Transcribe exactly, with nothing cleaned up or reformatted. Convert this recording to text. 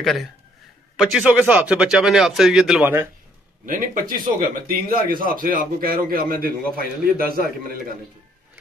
करें। पच्चीस सौ के हिसाब से बच्चा मैंने आपसे ये दिलवाना है। नहीं नहीं, पच्चीस सौ का मैं तीन हजार के हिसाब से आपको कह रहा हूँ कि अब मैं दे दूंगा फाइनल। ये दस हजार के मैंने लगाने थे।